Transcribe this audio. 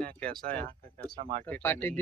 कैसा यहाँ का कैसा मार्केट है।